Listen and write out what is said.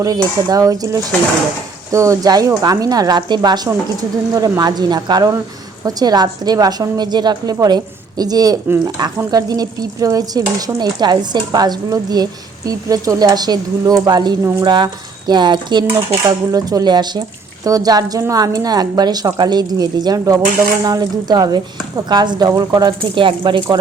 করে রেখে দেওয়া হয়েছিল সেইগুলো। তো যাই হোক, আমি না রাতে বাসন কিছুদিন ধরে মাজি না, কারণ হচ্ছে রাত্রে বাসন মেজে রাখলে পরে এই যে এখনকার দিনে পিঁপড়ে হয়েছে ভীষণ, এই টাইলসের পাশগুলো দিয়ে পিঁপড়ে চলে আসে, ধুলো বালি নোংরা কেন্ন পোকাগুলো চলে আসে। তো যার জন্য আমি না একবারে সকালেই ধুয়ে দিই, যেন ডবল ডবল না হলে ধুতে হবে। তো কাজ ডবল করার থেকে একবারে করা।